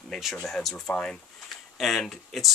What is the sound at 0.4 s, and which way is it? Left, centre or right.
Speech, centre.